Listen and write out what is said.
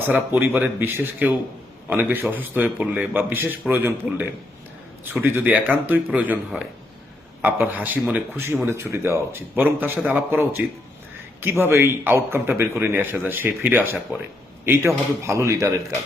তাছাড়া পরিবারের বিশেষ কেউ অনেক বেশি অসুস্থ হয়ে পড়লে বা বিশেষ প্রয়োজন পড়লে ছুটি যদি একান্তই প্রয়োজন হয়, আপনার হাসি মনে খুশি মনে ছুটি দেওয়া উচিত। বরং তার সাথে আলাপ করা উচিত কিভাবে এই আউটকামটা বের করে নিয়ে আসা যায় সে ফিরে আসার পরে। এইটা হবে ভালো লিডারের কাজ।